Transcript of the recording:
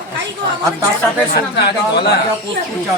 আর তার সাথে সবজি, ডাল, ভাজা, পোস্ত।